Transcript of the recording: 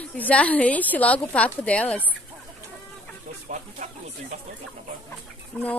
Já enche logo o papo delas. Os patos não tá tudo, tem bastante lá pra baixo. Né?